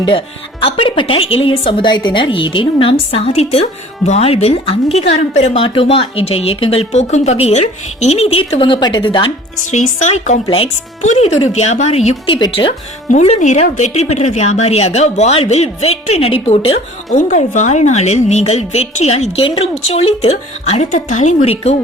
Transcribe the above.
அப்படிப்பட்ட இளைய சமுதாயத்தினர் ஏதேனும் நாம் சாதித்து வாழ்வில் அங்கீகாரம் பெற மாட்டோமா என்ற இயக்கங்கள் போக்கும் வகையில் இனிதே துவங்கப்பட்டதுதான் ஸ்ரீ சாய் காம்ப்ளெக்ஸ். புதியதொரு வியாபார யுக்தி பெற்று முழு நேர வெற்றி பெற்ற வியாபாரியாக வாழ்வில் வெற்றி நடை போட்டு உங்கள் வாழ்நாளில் நீங்கள் வெற்றியால் என்றும் ஜொலித்து அடுத்த தலைமுறைக்கு.